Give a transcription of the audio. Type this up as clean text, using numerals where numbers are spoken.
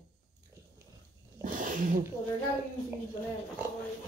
Well, they gotta use these bananas.